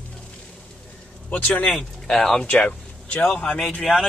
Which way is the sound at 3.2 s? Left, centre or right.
Left.